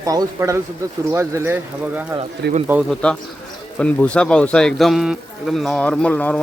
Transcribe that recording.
पाऊस पडायला सुद्धा सुरुवात झाली आहे. हा बघा, हा रात्री पण पाऊस होता, पण भुसा पाऊस आहे एकदम एकदम नॉर्मल.